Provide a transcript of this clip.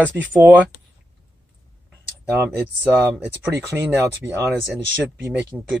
Before. It's pretty clean now, to be honest, and it should be making good